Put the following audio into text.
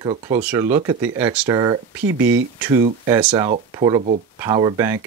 A closer look at the XTAR PB2SL portable power bank.